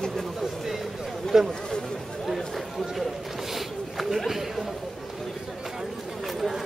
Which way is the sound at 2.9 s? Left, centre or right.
Centre.